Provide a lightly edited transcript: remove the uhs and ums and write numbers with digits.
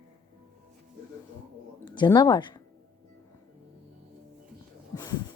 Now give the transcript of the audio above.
Canavar.